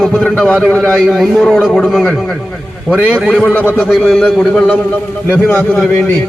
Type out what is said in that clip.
32 വാർഡുകളിലായി 300ഓളം കുടുംബങ്ങൾ ഒരേ കുടിവെള്ള പദ്ധതിയിൽ നിന്ന് കുടിവെള്ളം ലഭ്യമാക്കുന്നതിന് വേണ്ടി.